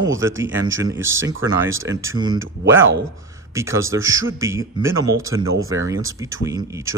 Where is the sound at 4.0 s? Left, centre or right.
Right.